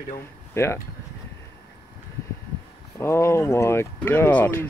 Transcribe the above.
Yeah. Oh my God.